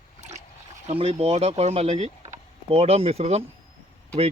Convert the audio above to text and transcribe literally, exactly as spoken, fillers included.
നമ്മൾ ഈ ബോർഡോ കുഴമ്പ് അല്ലെങ്കിൽ ബോർഡോ മിശ്രിതം.